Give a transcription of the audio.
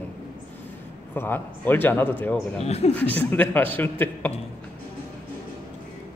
그거 얼지 않아도 돼요. 그냥 하시는 대로 하시면 돼요.